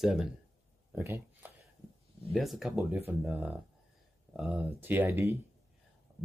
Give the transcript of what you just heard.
7. Okay, there's a couple of different TID.